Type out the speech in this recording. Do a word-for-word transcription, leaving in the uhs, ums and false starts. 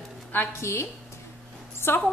Aqui, só com